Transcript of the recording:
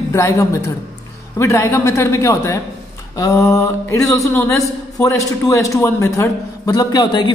Dry gum method. अभी dry gum method में क्या होता है, it is also known as 4:2:1 method. मतलब क्या होता है कि